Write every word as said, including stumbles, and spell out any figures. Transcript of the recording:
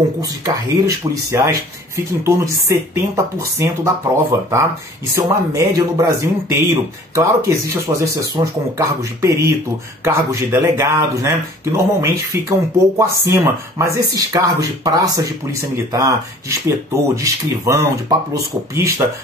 Concurso de carreiras policiais fica em torno de setenta por cento da prova, tá? Isso é uma média no Brasil inteiro. Claro que existem as suas exceções, como cargos de perito, cargos de delegados, né? Que normalmente ficam um pouco acima. Mas esses cargos de praças de polícia militar, de inspetor, de escrivão, de papiloscopista,